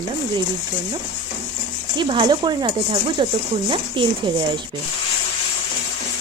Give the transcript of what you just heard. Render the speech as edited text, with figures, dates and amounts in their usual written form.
গ্রেভির জন্য। দিয়ে ভালো করে নাড়তে থাকবো যতক্ষণ না তেল ছেড়ে আসবে।